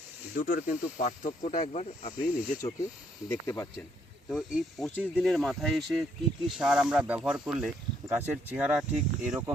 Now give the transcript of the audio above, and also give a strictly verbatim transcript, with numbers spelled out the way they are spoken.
দুটোর কিন্তু পার্থক্যটা একবার আপনি নিজে চোখে দেখতে পাচ্ছেন। তো এই পঁচিশ দিনের মাথায় এসে কি কি সার আমরা ব্যবহার করলে গাছের চেহারা ঠিক এরকম।